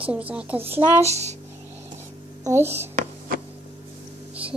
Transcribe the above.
Arkadaşlar. Ay.